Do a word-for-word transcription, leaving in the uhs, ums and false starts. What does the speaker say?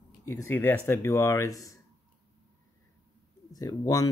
You can see the S W R is, is it one